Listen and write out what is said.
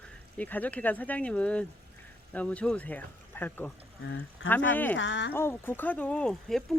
이 가족회관 사장님은 너무 좋으세요. 밝고. 감사합니다. 밤에 국화도 예쁜.